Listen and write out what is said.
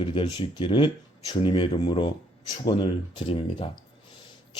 될 수 있기를 주님의 이름으로 축원을 드립니다.